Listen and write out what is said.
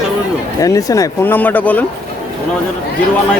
এর নিচে নাই। ফোন নাম্বারটা বলেন। 019।